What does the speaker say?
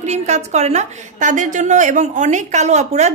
Cream কাজ করে না তাদের জন্য, এবং অনেক কালো আপুরা।